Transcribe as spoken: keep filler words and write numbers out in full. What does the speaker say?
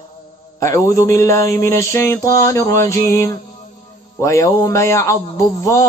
أعوذ بالله من الشيطان الرجيم. ويوم يعض الظالم.